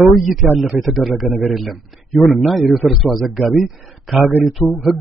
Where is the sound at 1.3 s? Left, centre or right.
Right.